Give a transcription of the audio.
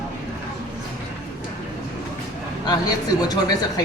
อ่ะเรียกสื่อมวลชนไหมเสือใคร